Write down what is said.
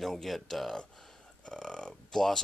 Don't get gloss.